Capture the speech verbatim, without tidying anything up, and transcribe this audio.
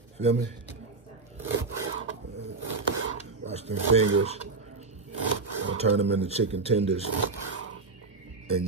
Feel me? Watch them fingers. I'll turn them into chicken tenders. And